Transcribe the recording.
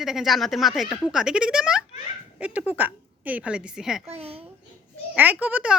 দেখেন জান্নাতের মাথায় একটা পোকা, দেখি দেখি দে মা, একটা পোকা এই ফেলে দিছি। হ্যাঁ, এই কবুতর।